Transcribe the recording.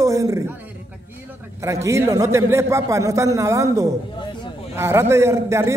Henry. Tranquilo, no temblés, papá, no estás nadando. Agárrate de arriba.